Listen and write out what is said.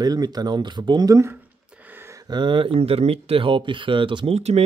Miteinander verbunden. In der Mitte habe ich das Multimeter.